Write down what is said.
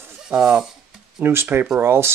newspaper also.